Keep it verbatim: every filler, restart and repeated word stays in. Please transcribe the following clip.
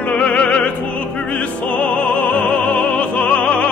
Les tout-puissants.